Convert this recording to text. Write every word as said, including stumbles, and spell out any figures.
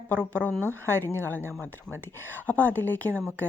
അപ്പുറം ഇപ്പുറം ഒന്ന് അരിഞ്ഞ് കളഞ്ഞാൽ മാത്രം മതി. അപ്പോൾ അതിലേക്ക് നമുക്ക്.